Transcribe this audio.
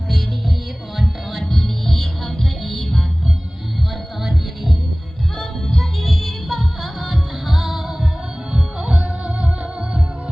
เสรีอ่อนตอนอีหลีคำชะอีบ้าน อ่อนตอนอีหลีคำชะอีบ้านเฮา